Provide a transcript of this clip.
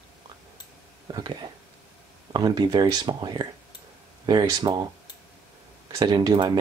Okay, I'm going to be very small here. Very small, because I didn't do my